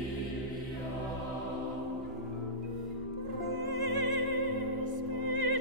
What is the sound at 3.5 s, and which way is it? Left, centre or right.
Music, right.